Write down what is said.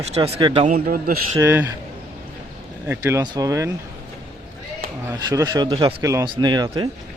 আজকে ডামুড্যার উদ্দেশ্যে একটি লঞ্চ পাবেন, আর সুরক্ষার উদ্দেশ্যে আজকে লঞ্চ নেই রাতে।